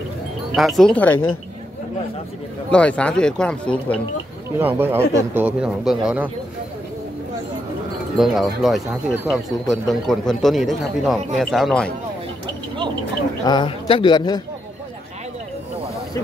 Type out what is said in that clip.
สูงเท่าไหร่ฮะ 131 ความสูงเพิ่น พี่น้องเบิ่งเอาต้นโต พี่น้องเบิ่งเอาเนาะ เบิ่งเอา 131 ความสูงเพิ่น เบิ่งก้นเพิ่น ตัวนี้เด้อครับพี่น้อง แม่สาวน้อย จักเดือนฮะ